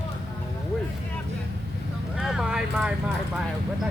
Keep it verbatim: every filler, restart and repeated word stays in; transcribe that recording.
โอ้ย ไม่ไม่ไม่ไม่ก็